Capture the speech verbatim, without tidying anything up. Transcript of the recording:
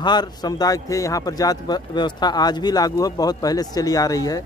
समुदाय थे। यहाँ पर जात व्यवस्था आज भी लागू है, बहुत पहले से चली आ रही है।